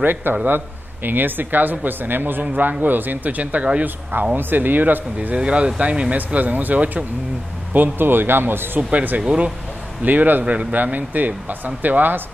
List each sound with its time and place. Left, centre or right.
0.0 s speech: right
4.4 s speech: right
5.3 s speech: right
8.9 s speech: right
10.4 s speech: right